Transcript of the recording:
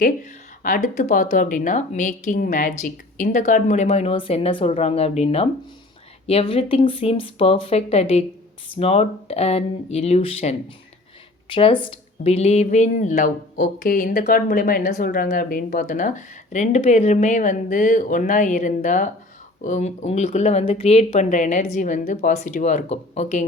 Okay, அடுத்து பார்த்தோம் அப்படின்னா மேக்கிங் மேஜிக். இந்த கார்டு மூலயமா யூனிவர்ஸ் என்ன சொல்கிறாங்க அப்படின்னா, everything seems perfect and it's not an illusion. Trust, believe in love. Okay, இந்த கார்டு மூலயமா என்ன சொல்கிறாங்க அப்படின்னு பார்த்தோன்னா, ரெண்டு பேருமே வந்து ஒன்றா இருந்தால் உங்களுக்குள்ளே வந்து க்ரியேட் பண்ணுற எனர்ஜி வந்து பாசிட்டிவாக இருக்கும். ஓகேங்க.